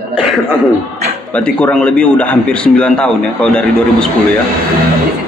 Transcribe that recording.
Berarti kurang lebih udah hampir 9 tahun ya kalau dari 2010 ya.